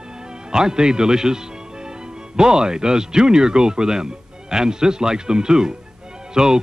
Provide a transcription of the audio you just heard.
Aren't they delicious? Boy, does Junior go for them. And Sis likes them too. So